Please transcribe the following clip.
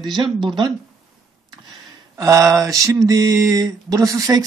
Edeceğim buradan. Şimdi burası 80.